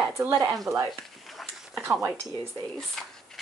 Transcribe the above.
It's a letter envelope. I can't wait to use these.